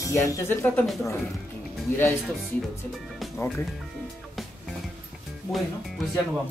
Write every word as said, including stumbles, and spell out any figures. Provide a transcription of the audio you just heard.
Y antes del tratamiento, que, que hubiera esto sido excelente. Ok. ¿Sí? Bueno, pues ya no vamos.